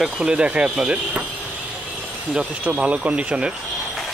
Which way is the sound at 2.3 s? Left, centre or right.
Right.